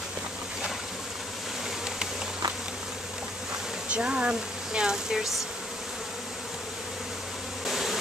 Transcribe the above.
Good job. Now there's.